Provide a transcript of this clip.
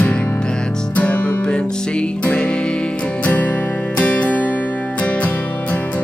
dick that's ever been seen me.